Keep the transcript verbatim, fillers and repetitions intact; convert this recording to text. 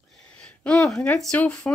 Oh, that's so funny.